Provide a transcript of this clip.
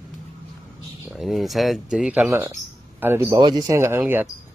Nah, ini saya jadi karena ada di bawah jadi saya nggak ngeliat.